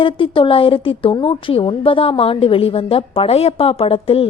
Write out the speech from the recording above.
1999ஆம் ஆண்டு வெளிவந்த படையப்பா படத்தில்.